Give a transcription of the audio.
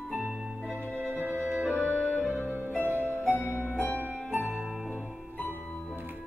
(no speech)